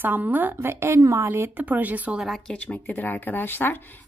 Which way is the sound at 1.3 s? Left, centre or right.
Right.